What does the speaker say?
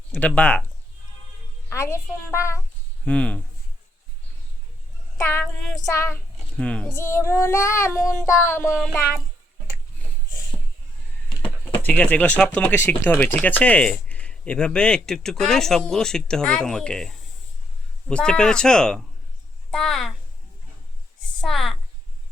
এটা বা। আলিফুম বা। হুম। তামসা। হুম। জিমুনা মুন্দা। ঠিক আছে, এগুলো সব তোমাকে শিখতে হবে, ঠিক আছে? এভাবে একটু একটু করে সবগুলো শিখতে হবে তোমাকে, বুঝতে পেরেছো? তা সা।